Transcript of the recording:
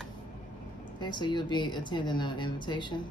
Okay, so you'll be attending an invitation.